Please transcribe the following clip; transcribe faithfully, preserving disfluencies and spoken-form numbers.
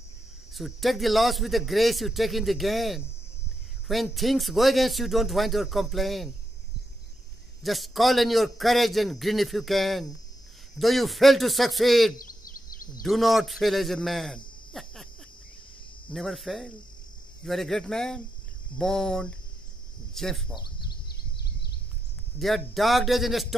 So take the loss with the grace you take in the gain. When things go against you, don't whine or complain. Just call in your courage and grin if you can. Though you fail to succeed, do not fail as a man. Never fail. You are a great man. Bond, James Bond. There are dark days and